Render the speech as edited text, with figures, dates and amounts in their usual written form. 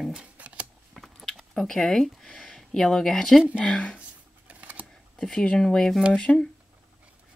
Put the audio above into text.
Okay, Yellow Gadget. The Fusion Wave Motion.